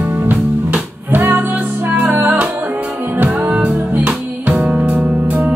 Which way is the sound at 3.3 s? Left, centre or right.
Right.